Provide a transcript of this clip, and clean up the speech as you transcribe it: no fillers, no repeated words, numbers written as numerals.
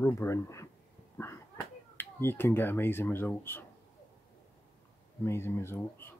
Rubbering, you can get amazing results. Amazing results.